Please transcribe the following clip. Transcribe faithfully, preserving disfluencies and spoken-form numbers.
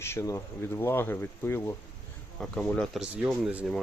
Від влаги, від пилу. Акумулятор зйомний, знімає.